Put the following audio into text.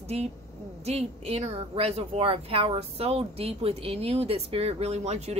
Deep, deep inner reservoir of power so deep within you that Spirit really wants you to